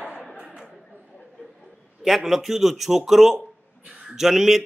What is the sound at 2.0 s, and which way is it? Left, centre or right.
Speech, centre.